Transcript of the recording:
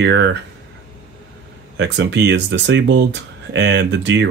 Here, XMP is disabled and the